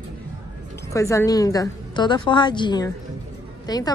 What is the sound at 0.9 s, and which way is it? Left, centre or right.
A woman's voice, centre.